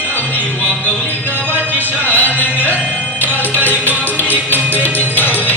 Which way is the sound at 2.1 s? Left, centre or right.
Left.